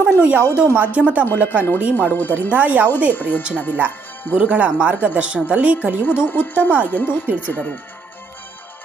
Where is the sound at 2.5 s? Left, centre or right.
Right.